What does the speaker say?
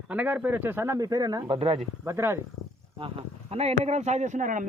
అన్నగారి పేరు వచ్చేసి అన్న, మీ పేరేనా? భద్రాజీ. భద్రాజీ. అన్న, ఎన్ని ఎకరాలు సాగు చేస్తున్నారన్న?